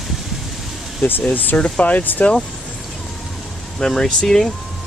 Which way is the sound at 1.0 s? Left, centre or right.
Centre.